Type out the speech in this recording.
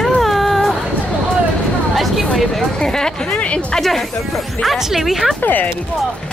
I just keep waving. I don't. Actually, we haven't. What?